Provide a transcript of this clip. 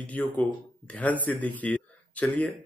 Video को ध्यान से देखिए। चलिए।